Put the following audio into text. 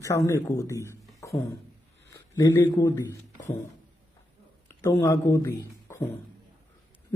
629သည်ခွန်449သည်ခွန်359သည်ခွန်။